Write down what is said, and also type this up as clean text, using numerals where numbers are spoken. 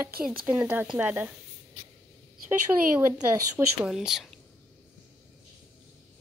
It's been the dark matter, especially with the swish ones.